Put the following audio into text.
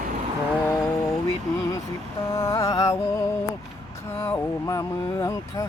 โควิด-19เข้ามาเมืองไท